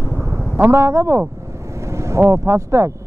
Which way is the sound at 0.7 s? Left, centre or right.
Right.